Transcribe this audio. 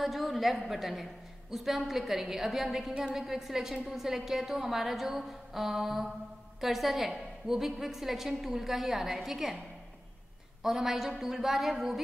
जो left button है उस पर हम क्लिक करेंगे। अभी हम देखेंगे हमने quick selection tool select किया है तो हमारा जो कर्सर है वो भी quick selection tool का ही आ रहा है, ठीक है। और हमारी जो टूल बार है वो भी।